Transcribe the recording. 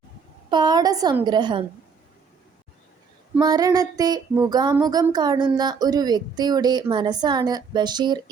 പാഠസംഗ്രഹം. മരണത്തെ മുഖാമുഖം കാണുന്ന ഒരു വ്യക്തിയുടെ മനസ്സാണ് ബഷീർ.